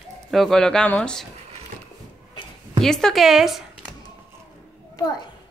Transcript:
Lo colocamos. ¿Y esto qué es? Pues.